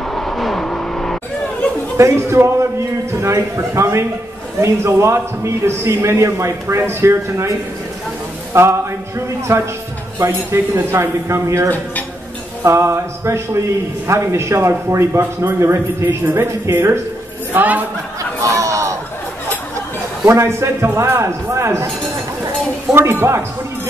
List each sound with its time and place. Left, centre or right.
0.1 s vehicle: centre
2.0 s a man's voice: right
8.5 s a man's voice: right
17.5 s a woman's voice: right
18.4 s chatter: right
20.2 s a man's voice: right
22.9 s speech: centre